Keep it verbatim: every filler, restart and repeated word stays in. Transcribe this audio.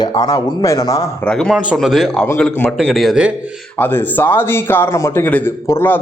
ஆனால் உண்மை என்னன்னா, ரகுமான் சொன்னது அவங்களுக்கு மட்டும் கிடையாது, அது சாதி காரணம் மட்டும் கிடையாது, பொருளாதார.